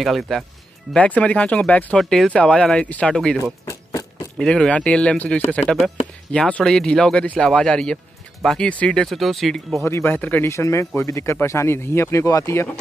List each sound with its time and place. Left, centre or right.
0.0 s speech: centre
0.9 s speech: centre
2.0 s speech: centre
3.6 s a sound: left
4.4 s speech: centre
9.1 s speech: centre
9.8 s speech: left
10.1 s speech: left
10.5 s speech: left